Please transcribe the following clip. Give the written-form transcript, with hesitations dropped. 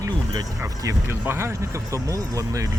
Люблять автівки з багажником, тому вони